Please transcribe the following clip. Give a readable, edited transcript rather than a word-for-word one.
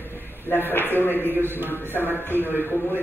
La frazione di Rio San Martino e il comune.